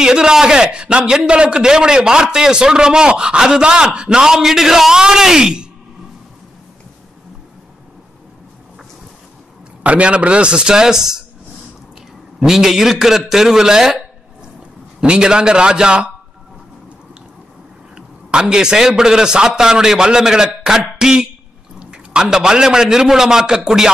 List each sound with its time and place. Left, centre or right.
0.0 s a man's voice: centre
9.8 s a man's voice: right
12.4 s a man's voice: centre
15.0 s a man's voice: centre
17.9 s a man's voice: centre